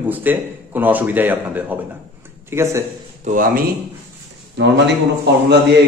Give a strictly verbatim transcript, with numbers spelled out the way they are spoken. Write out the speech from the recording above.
বুঝতে কোনো অসুবিধাই আপনাদের হবে না, ঠিক আছে? তো আমি নর্মালি কোনো ফর্মুলা দিয়ে।